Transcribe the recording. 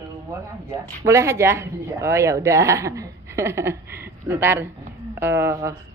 Boleh aja. Boleh aja? Iya. Oh ya udah. Ntar. Oh.